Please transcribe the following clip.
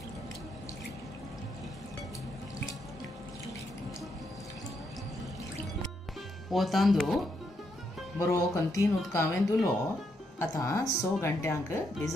हो तांदूळ बरो कन्न 3 उदकां हांवें धुलो. आतां 6 घंट्यांक.